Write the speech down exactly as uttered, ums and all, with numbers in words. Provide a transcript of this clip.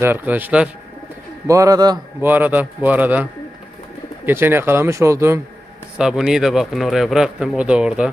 Arkadaşlar. Bu arada, bu arada, bu arada geçen yakalamış olduğum sabuniyi de bakın oraya bıraktım. O da orada.